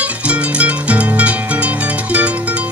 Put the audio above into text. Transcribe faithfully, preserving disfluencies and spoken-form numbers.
(no speech)